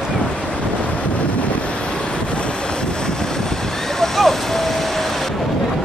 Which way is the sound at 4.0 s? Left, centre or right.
Centre.